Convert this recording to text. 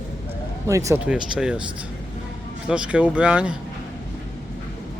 No i co tu jeszcze jest? Troszkę ubrań.